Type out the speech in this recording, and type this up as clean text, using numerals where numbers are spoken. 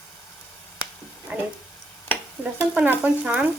आणि लसूण पण आपण छान.